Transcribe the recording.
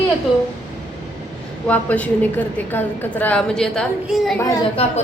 येतो वापस येऊन करते का कचरा, म्हणजे आता भाज्या कापत.